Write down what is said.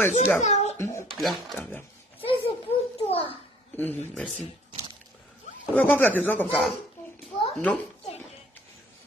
Est celui-là. Là, là, là. Ça, c'est pour toi. Merci. Pourquoi on fait la télévision comme ça? Pour toi. Non.